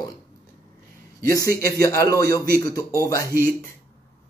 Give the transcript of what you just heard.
You see, if you allow your vehicle to overheat,